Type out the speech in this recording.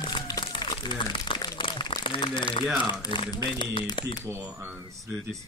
Yeah. And yeah, and many people through this.